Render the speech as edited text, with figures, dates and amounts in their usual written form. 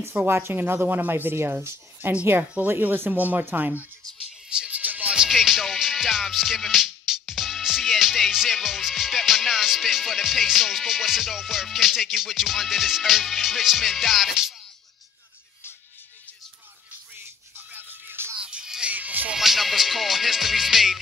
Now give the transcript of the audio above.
Thanks for watching another one of my videos. And here, we'll let you listen one more time. Chips to large cake though, dimes giving. Siete zeros, bet my nine spit for the pesos, but what's it all worth? Can't take it with you under this earth. Rich men died and tried, but none of it worked. They just rob your brain. I'd rather be alive and paid before my numbers call. History's made.